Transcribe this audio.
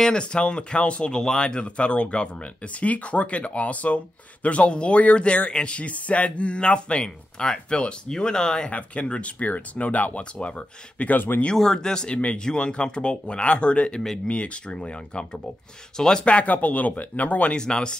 Man is telling the council to lie to the federal government. Is he crooked also? There's a lawyer there and she said nothing. All right, Phyllis, you and I have kindred spirits, no doubt whatsoever. Because when you heard this, it made you uncomfortable. When I heard it, it made me extremely uncomfortable. So let's back up a little bit. Number one, he's not a